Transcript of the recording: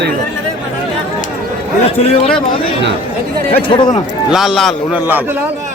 চলে যাবে। না। ছোট না। লাল লাল, ওনার লাল।